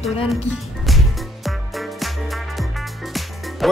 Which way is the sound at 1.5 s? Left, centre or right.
Centre.